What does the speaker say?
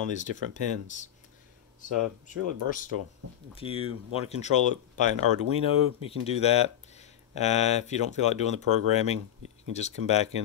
On these different pins. So it's really versatile. If you want to control it by an Arduino, you can do that. If you don't feel like doing the programming, you can just come back.